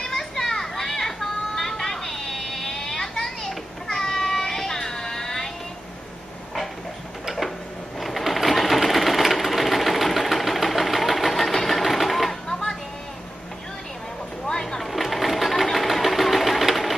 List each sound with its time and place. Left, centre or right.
0.0 s children playing: centre
8.0 s sewing machine: centre
12.4 s music: centre
14.4 s a sound: left
14.8 s sewing machine: centre